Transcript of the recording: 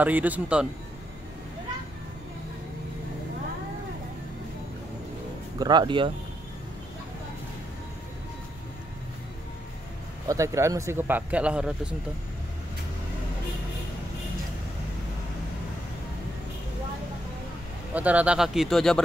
Itu semeton. Gerak dia. Oh, tak kirain mesti kepake lah itu semeton. Oh, ternyata kaki itu aja.